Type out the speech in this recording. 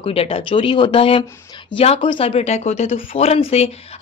कोई डाटा चोरी होता है या कोई साइबर अटैक होता है तो फ़ौरन से।